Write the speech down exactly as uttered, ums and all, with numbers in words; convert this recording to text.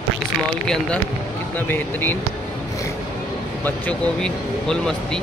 इस मॉल के अंदर कितना बेहतरीन, बच्चों को भी फुल मस्ती।